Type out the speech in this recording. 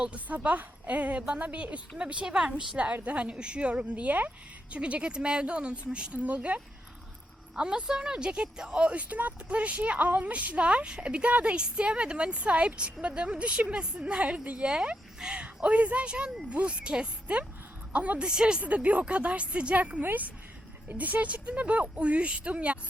Oldu sabah bana bir üstüme bir şey vermişlerdi hani üşüyorum diye. Çünkü ceketimi evde unutmuştum bugün. Ama sonra ceket o üstüme attıkları şeyi almışlar. Bir daha da isteyemedim hani sahip çıkmadığımı düşünmesinler diye. O yüzden şu an buz kestim. Ama dışarısı da bir o kadar sıcakmış. Dışarı çıktığımda böyle uyuştum ya.